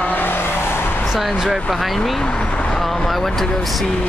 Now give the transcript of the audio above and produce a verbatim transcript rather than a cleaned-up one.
Sign's right behind me. Um, I went to go see